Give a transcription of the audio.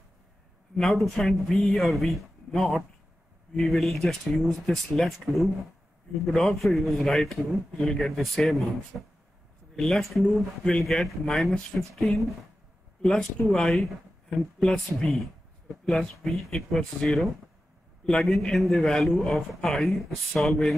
Now to find V or V naught, we will just use this left loop. You could also use right loop, you will get the same answer. So the left loop will get minus 15 plus 2i and plus v. So plus v equals 0. Plugging in the value of I, solving.